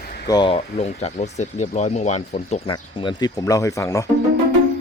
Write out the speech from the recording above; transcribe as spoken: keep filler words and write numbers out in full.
ก็ลงจากรถเสร็จเรียบร้อยเมื่อวานฝนตกหนักเหมือนที่ผมเล่าให้ฟังเนาะ